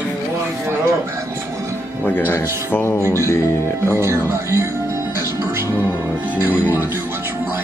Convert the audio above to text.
My guy's phone dead. Oh, jeez.